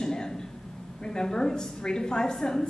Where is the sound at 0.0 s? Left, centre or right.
Centre.